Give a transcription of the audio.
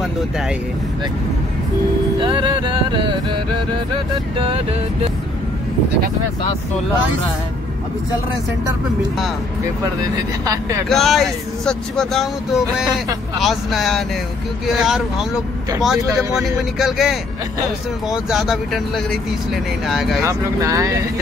बंद होता है ये। देखा तुम्हें 7:16 हो रहा है। अभी चल रहे हैं सेंटर पे मिलता पेपर देने जा रहे हैं। गाइस सच बताऊं तो मैं आज नया नहीं हूँ, क्योंकि यार हम लोग 5 बजे मॉर्निंग में निकल गए और उसमें बहुत ज्यादा भी ठंड लग रही थी, इसलिए नहीं नहाया गाइस। हम लोग नहाए।